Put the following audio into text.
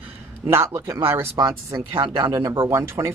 Not look at my responses and count down to number 125.